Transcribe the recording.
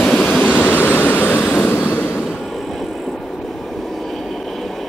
(no speech)